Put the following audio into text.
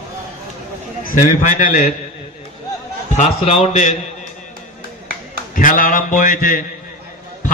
সেমিফাইনালের ফার্স্ট রাউন্ডের খেলা আরম্ভ হয়েছে।